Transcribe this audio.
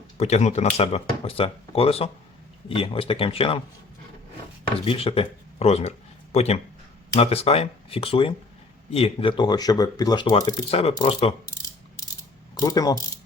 Потягнути на себе ось це колесо і ось таким чином збільшити розмір. Потім натискаємо, фіксуємо і для того, щоб підлаштувати під себе, просто крутимо.